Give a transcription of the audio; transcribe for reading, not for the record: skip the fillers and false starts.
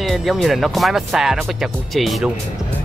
Giống như là nó có máy massage, nó có jacuzzi luôn.